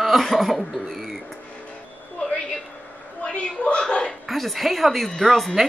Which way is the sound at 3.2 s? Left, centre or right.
Left.